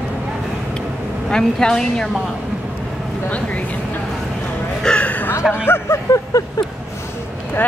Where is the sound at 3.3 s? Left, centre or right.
Left.